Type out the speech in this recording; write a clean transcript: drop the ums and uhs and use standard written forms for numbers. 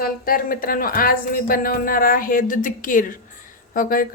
तर मित्रांनो, आज मी बनवणार आहे दूधखीर. हो का?